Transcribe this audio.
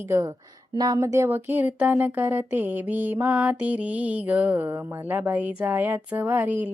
ग. नामदेव कीर्तन करते भीमा तिरी ग, मला बाई जायाच वारीला.